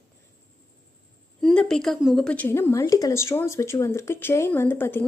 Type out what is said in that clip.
இந்த பீகாக் முகப்பு chain multi colour stones வச்சு வந்திருக்கு. செயின் வந்து பார்த்தீங்கன்னா.